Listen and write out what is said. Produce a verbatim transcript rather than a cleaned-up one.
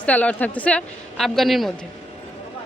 সালোয়ার থাকতেছে আফগানির মধ্যে।